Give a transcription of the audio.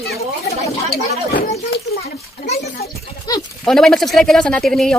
O, naway mag-subscribe kayo sa Naty Remigio.